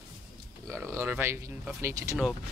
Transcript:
Agora o Euler vai vir pra frente de novo.